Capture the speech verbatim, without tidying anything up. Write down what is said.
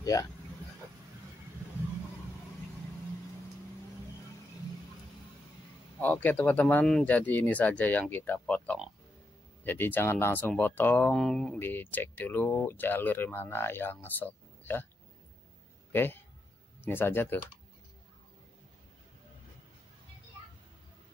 Ya. Oke teman-teman, jadi ini saja yang kita potong. Jadi jangan langsung potong, dicek dulu jalur mana yang short ya. Oke, ini saja tuh.